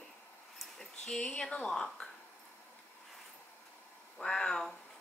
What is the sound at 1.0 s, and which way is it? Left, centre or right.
Speech, centre.